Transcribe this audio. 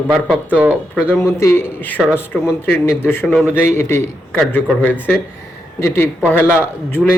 ভারপ্রাপ্ত প্রধানমন্ত্রী স্বরাষ্ট্রমন্ত্রীর নির্দেশনা অনুযায়ী এটি কার্যকর হয়েছে, যেটি 1 জুলাই।